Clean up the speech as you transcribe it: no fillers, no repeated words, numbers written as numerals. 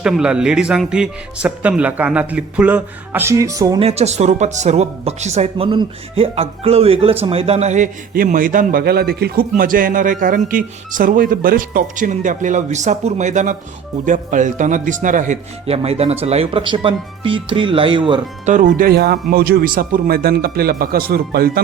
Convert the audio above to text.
अष्टमला ladies अंगठी, सप्तमला कानातली फुलं, अशी सोन्याच्या स्वरूपात सर्व बक्षीस आहेत. म्हणून हे आगळं वेगळंच मैदान आहे. हे मैदान बघायला देखील खूप मजा येणार आहे, कारण की सर्व इथे बरेच टॉपचे नंदी आपल्याला विसापूर मैदानात उद्या पळताना दिसणार आहेत. या मैदानाचं लाईव्ह प्रक्षेपण P3 लाईव्हवर. तर उद्या ह्या मौजे विसापूर मैदानात आपल्याला बकासूर पळताना.